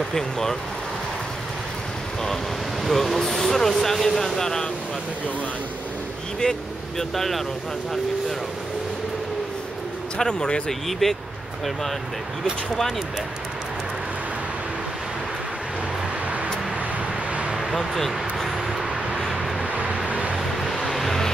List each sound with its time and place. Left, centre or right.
0.1 s speech: centre
2.8 s speech: centre
6.4 s speech: left
7.0 s speech: centre
10.1 s speech: left
10.7 s speech: centre
17.6 s vehicle: centre
19.7 s vehicle: right
20.6 s vehicle: centre